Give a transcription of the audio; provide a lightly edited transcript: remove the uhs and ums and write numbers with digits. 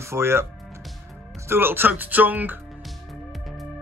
For you. Let's do a little toe to tongue.